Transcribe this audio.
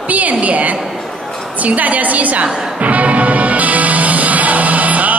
变脸，请大家欣赏。